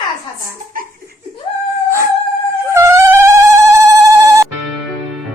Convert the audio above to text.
ছাতা।